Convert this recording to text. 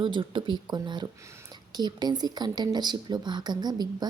జుట్టు పీక్కున్నారు. కెప్టెన్సీ కంటెండర్షిప్లో భాగంగా big boss.